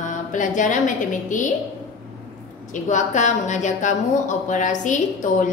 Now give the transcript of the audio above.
Pelajaran matematik, cikgu akan mengajar kamu operasi tolak.